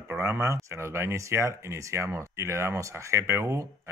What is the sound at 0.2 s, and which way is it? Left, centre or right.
Speech, right.